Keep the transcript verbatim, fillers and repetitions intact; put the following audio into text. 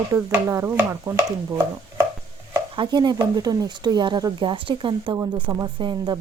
ಊಟದಲ್ಲಾರು ಮಾಡ್ಕೊಂಡು ತಿನ್ಬೋದು. ಹಾಗೆಯೇ ಬಂದುಬಿಟ್ಟು ನೆಕ್ಸ್ಟು ಯಾರಾದ್ರು ಗ್ಯಾಸ್ಟ್ರಿಕ್ ಅಂತ ಒಂದು ಸಮಸ್ಯೆಯಿಂದ.